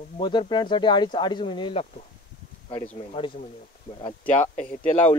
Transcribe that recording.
Mother प्लांटसाठी अडीच अडीच महिने लागतो. 2.5 महिने. 2.5 महिने लागतो. बरं, आणि त्या हे ते लावलं.